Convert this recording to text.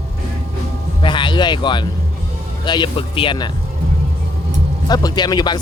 ไปหาเอื้อยก่อน เอื้อยจะปึกเตียนอ่ะ เอ้ยปึกเตียนมันอยู่บาง